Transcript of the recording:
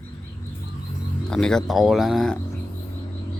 ตอนนี้ก็โตแล้วนะ